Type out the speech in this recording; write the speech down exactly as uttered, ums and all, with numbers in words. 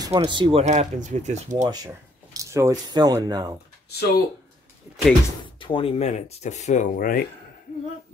Just want to see what happens with this washer. So it's filling now. So it takes twenty minutes to fill, right? Not,